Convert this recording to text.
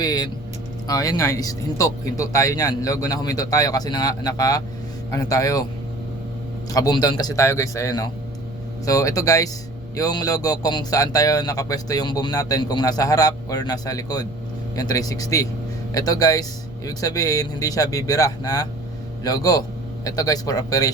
Yan nga, is hinto. Hinto tayo niyan. Logo na huminto tayo kasi naka, ano tayo, naka-boom down kasi tayo, guys. Ayan, oh. So ito guys, yung logo kung saan tayo nakapwesto yung boom natin, kung nasa harap or nasa likod. Yung 360. Ito guys, ibig sabihin hindi siya bibira na logo. Ito guys, for operation.